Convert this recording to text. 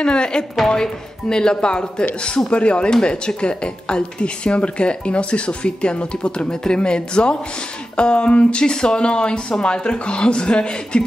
E poi nella parte superiore invece, che è altissima perché i nostri soffitti hanno tipo 3,5 metri, ci sono insomma altre cose, tipo.